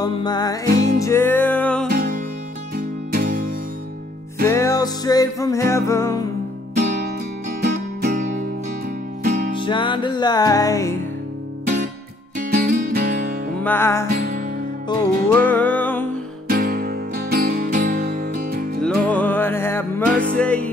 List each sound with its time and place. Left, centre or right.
0.0 s music: centre
1.9 s music: right
4.5 s music: centre
7.6 s music: right
9.6 s music: centre
12.4 s music: right
13.7 s music: centre
16.4 s music: right
18.8 s music: centre